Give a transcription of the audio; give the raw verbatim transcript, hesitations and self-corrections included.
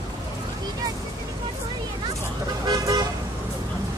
Video अच्छे से record हो रही है ना?